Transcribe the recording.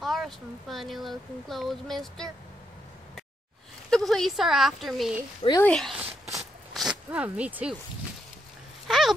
Are some funny looking clothes, mister. The police are after me. Really? Oh, me too. How?